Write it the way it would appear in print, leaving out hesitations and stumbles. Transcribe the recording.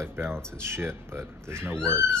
Balance is shit, but there's no work.